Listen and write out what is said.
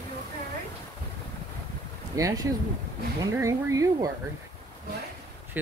You okay? Yeah, she's wondering where you were. What?